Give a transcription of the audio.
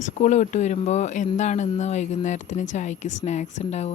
School വിട്ട് വരുമ്പോൾ എന്താണ് ഇന്ന് വൈകുന്നേരത്തിന് ചായക്ക് സ്നാക്സ് ഉണ്ടാവുക?